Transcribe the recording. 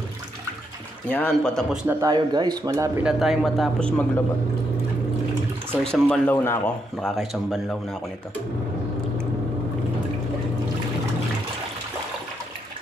Yan, patapos na tayo guys. Malapit na tayong matapos maglaba. So isang banlaw na ako. Nakakaisang banlaw na ako nito.